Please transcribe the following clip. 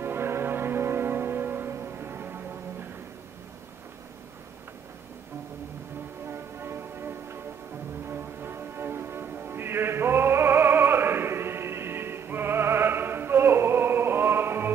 Vietarmi questo.